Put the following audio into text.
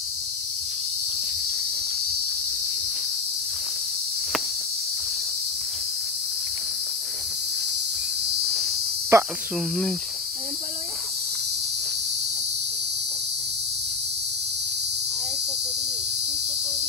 Paso, mecha. Hay un palo allá. Ay, cocodrilo.